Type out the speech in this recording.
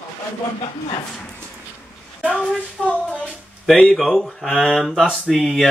There you go. That's the